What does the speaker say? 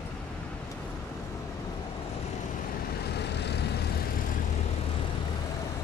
(no speech)